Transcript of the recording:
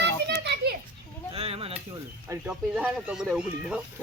અને ટોપી જાય ને તો બધા ઉકળી જાવ.